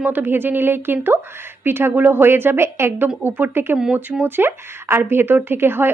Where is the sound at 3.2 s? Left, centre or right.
Right.